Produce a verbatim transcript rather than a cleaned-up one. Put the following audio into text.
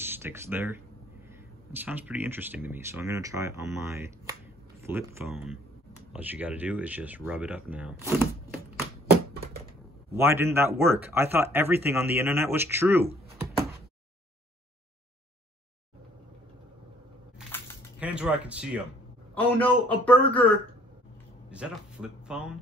Sticks there. That sounds pretty interesting to me, so I'm gonna try it on my flip phone. All you gotta do is just rub it up now. Why didn't that work? I thought everything on the internet was true. Hands where I can see them. Oh no, a burger! Is that a flip phone?